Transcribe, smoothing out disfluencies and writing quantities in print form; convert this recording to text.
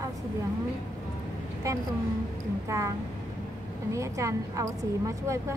เอาสีเหลือง แต้มตรงกึ่งกลาง อันนี้อาจารย์เอาสีมาช่วยเพื่อ